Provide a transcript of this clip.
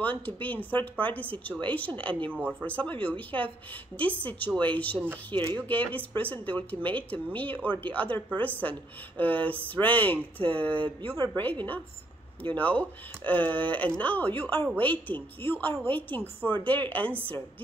Want to be in third party situation anymore. For some of you, we have this situation here. You gave this person the ultimatum, me or the other person. Strength, you were brave enough, you know, and now you are waiting. You are waiting for their answer.